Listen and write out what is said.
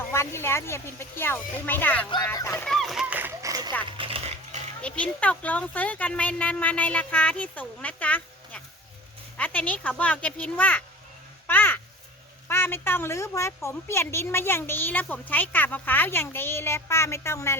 2 วันที่แล้วที่ยายพินไปเที่ยวซื้อไม้ด่างมาจ้ะ นี่จ้ะ ยายพินตกลงซื้อกันมาในราคาที่สูงนะจ๊ะเนี่ย แล้วแต่นี้เขาบอกยายพินว่า ป้า ป้าไม่ต้องรื้อเพราะผมเปลี่ยนดินมาอย่างดีแล้วผมใช้กาบมะพร้าวอย่างดีเลยป้าไม่ต้องนั่น